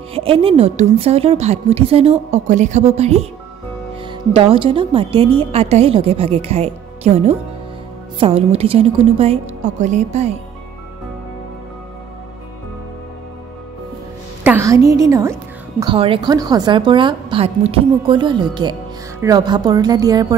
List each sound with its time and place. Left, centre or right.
0.1 s a woman's voice: right
14.4 s a woman's voice: centre